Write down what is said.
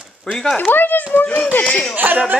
What you got? Why does Morgan get two? I don't know.